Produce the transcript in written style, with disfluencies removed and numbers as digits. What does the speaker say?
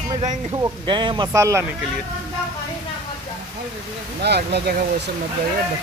में जाएंगे, वो गए हैं मसाला लाने के लिए। ना अगला जगह वैसे मत जाइए।